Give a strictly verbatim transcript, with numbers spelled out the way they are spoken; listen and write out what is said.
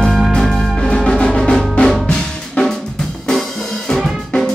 (no speech)